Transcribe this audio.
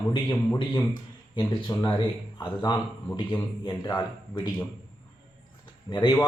முடியும் முடியும் என்று சொன்னாரே, அதுதான் முடியும் என்றால் விடியும். நிறைவா.